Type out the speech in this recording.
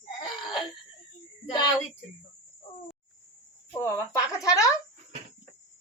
জ্বালা দিচ্ছে তো। ও বাবা, পাখা ছাড়ো।